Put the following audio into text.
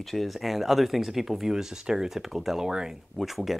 And other things that people view as a stereotypical Delawarean, which we'll get